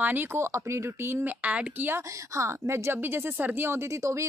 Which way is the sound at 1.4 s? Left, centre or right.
Right.